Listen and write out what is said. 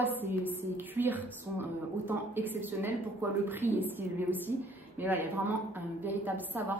Ces cuirs sont autant exceptionnels, pourquoi le prix est si élevé aussi. Mais voilà, il y a vraiment un véritable savoir.